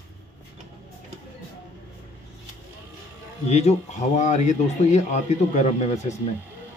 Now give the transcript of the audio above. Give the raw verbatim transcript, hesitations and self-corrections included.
ये जो हवा आ रही है दोस्तों, ये आती तो गर्म है वैसे इसमें।